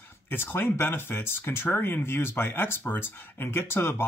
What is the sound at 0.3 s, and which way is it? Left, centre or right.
Speech, left.